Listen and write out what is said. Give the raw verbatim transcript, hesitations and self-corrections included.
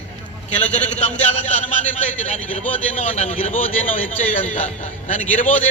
ಕೆಲವು ಜನಕ್ಕೆ ತಮ್ಮದೇ ಆದಂತ ಅನುಮಾನ ಇರ್ತೈತಿ, ನನಗಿರ್ಬೋದೇನೋ ನನಗಿರ್ಬೋದೇನೋ H I V ಅಂತ, ನನಗಿರ್ಬೋದೇನೋ.